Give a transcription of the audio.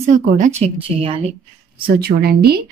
కూడా చెక్ చేయాలి. సో చూడండి.